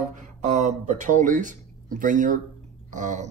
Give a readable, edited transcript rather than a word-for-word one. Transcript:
Bertolli's Vineyard.